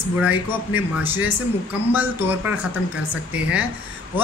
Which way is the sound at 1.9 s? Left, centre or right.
Centre.